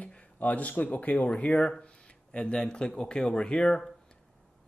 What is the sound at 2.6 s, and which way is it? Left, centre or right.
Speech, centre.